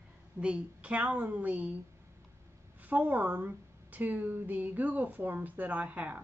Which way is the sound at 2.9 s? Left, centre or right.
Right.